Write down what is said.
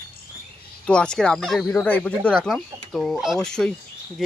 তো আজকের আপডেটের ভিডিওটা এই পর্যন্ত রাখলাম। তো অবশ্যই যে।